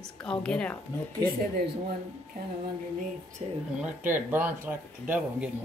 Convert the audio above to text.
All get out. No kidding. He said there's one kind of underneath too. And right there, it burns like the devil getting.